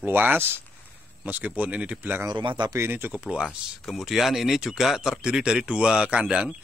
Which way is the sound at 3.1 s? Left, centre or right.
Centre.